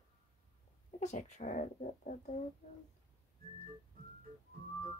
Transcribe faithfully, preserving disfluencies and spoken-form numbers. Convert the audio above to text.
I guess I tried to get that there.